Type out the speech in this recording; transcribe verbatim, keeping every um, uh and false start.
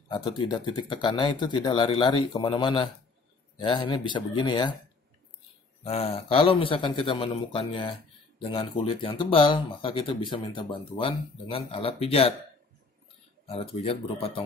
Atau tidak titik tekannya itu tidak lari-lari kemana-mana. Ya, ini bisa begini ya. Nah, kalau misalkan kita menemukannya dengan kulit yang tebal, maka kita bisa minta bantuan dengan alat pijat. Alat pijat berupa tongkat.